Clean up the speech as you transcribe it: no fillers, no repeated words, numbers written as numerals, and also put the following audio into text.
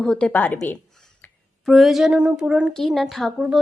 হতে পারবে। প্রয়োজন অনুপূরণ কি না ঠাকুর।